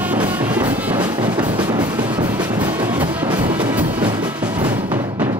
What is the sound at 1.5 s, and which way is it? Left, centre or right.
Music, centre.